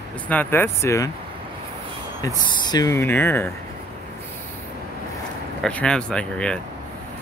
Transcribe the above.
It's not that soon. It's sooner. Our tram's not here yet.